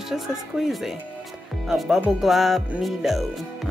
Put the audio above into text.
Just a squeezy. A bubble glob NeeDoh.